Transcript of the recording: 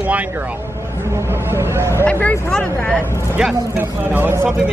Wine girl. I'm very proud of that. Yes, because, you know, it's something that